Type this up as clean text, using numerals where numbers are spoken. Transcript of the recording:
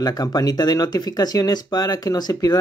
La campanita de notificaciones para que no se pierda.